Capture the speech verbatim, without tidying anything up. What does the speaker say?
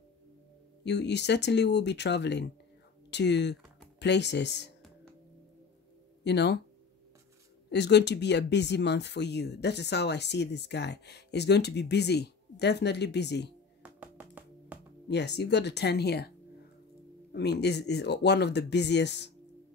You, you certainly will be traveling to places, you know. It's going to be a busy month for you. That is how I see this guy. It's going to be busy, definitely busy. Yes, you've got a ten here. I mean, this is one of the busiest.